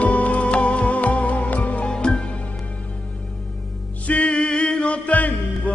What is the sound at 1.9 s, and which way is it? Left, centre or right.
Music, left.